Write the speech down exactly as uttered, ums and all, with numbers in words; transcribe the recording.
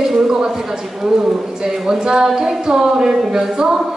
좋을 것 같아가지고 이제 원작 캐릭터를 보면서.